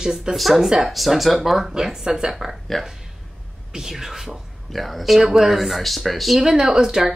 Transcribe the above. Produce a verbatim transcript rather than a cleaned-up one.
Is the, The sun, Sunset Sunset Bar? Right? Yeah, Sunset Bar. Yeah. Beautiful. It Yeah, that's a really was nice space. Even though it was dark.